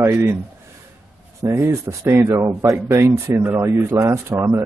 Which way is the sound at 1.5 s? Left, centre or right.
Right.